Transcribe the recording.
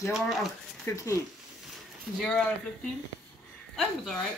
0 out of 15. 0 out of 15? I think it's alright.